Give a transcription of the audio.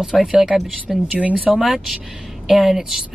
So I feel like I've just been doing so much and it's just